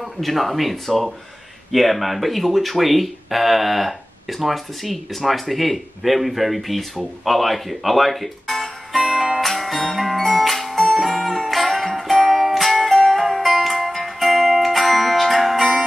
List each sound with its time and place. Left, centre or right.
0.2 s speech: centre
9.0 s music: centre
9.4 s music: centre